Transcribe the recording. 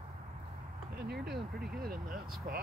And you're doing pretty good in that spot.